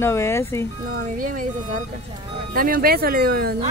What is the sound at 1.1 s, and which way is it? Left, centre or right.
Speech, right.